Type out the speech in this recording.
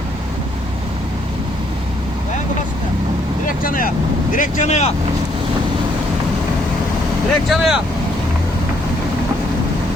Dayan babasına. Direkt canaya. Direkt canaya. Direkt canaya.